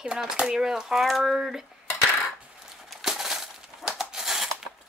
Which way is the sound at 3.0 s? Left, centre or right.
Centre.